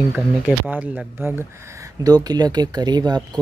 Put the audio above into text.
करने के बाद लगभग 2 किलो के करीब आपको।